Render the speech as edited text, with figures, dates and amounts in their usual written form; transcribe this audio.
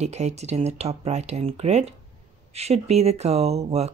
Indicated in the top right hand grid should be the goal work.